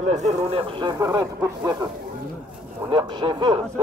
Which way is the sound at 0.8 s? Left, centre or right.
Centre.